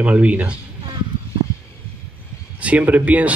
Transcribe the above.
Malvinas. Siempre pienso.